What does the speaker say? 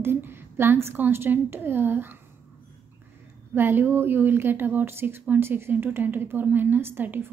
Then Planck's constant value you will get about 6.6 into 10 to the power minus 34.